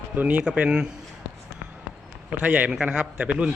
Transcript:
ตัวนี้ก็เป็น รถไทยใหญ่เหมือนกันนะครับ แต่เป็นรุ่น